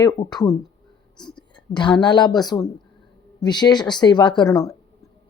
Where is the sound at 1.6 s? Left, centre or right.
Centre.